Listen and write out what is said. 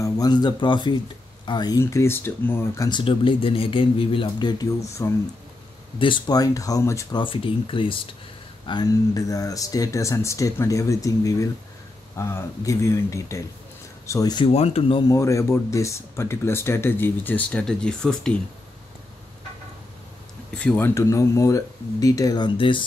Once the profit increased more considerably, then again we will update you from this point how much profit increased and the status and statement, everything we will give you in detail. So if you want to know more about this particular strategy, which is strategy 15, if you want to know more detail on this,